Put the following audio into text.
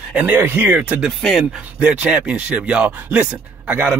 And they're here to defend their championship, y'all. Listen, I got a